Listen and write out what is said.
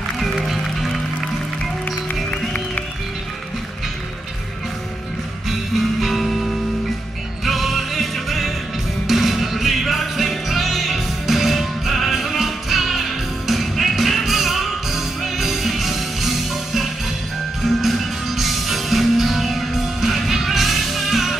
No, I ain't your man. I believe I can't play. Right a long time, ain't never long to play. I get right by.